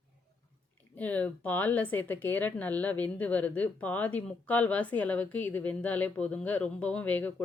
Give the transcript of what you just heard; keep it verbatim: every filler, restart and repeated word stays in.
பாலில் சேர்த்த கேரட் நல்லா வெந்து வருது. பாதி முக்கால் வாசி அளவுக்கு இது வெந்தாலே போதுங்க, ரொம்பவும் வேகக்கூடாது.